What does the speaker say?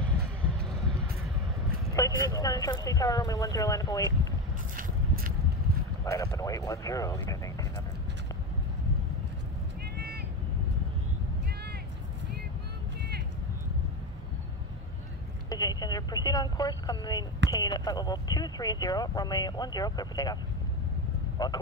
Flight 9 Trump City Tower, runway 10, line up and wait. Line up and wait 10, Allegiant 1800. Allegiant 1800, proceed on course, come maintain at flight level 230, runway 10, clear for takeoff. On